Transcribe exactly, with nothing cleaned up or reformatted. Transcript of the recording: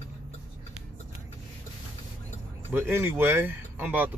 But anyway, I'm about to